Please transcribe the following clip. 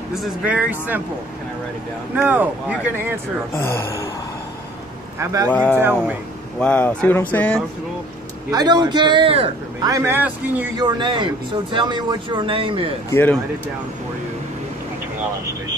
This is very simple. Can I write it down? No, you can answer. How about you tell me? Wow. See what I'm saying? I don't care. I'm asking you your name, so tell me what your name is. Get him. Write it down for you.